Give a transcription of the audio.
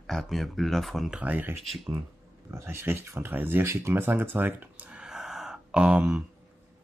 Er hat mir Bilder von drei recht schicken, was heißt recht, von drei sehr schicken Messern gezeigt.